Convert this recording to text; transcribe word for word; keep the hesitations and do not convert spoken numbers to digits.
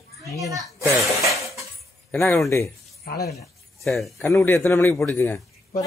சரி, என்ன கண்ணுக்குட்டி? சரி, கண்ணுக்குட்டி எத்தனை மணிக்கு போட்டுச்சுங்க?